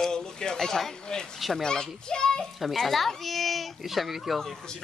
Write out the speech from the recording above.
Look how far you went. Show me I love you. Show me I love you. Show me with your...